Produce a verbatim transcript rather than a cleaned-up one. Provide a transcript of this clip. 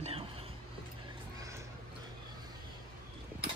Now.